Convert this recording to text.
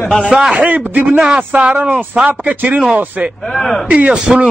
Saaxiib dibnaha saaranoon saab ka jirin hoose iyo.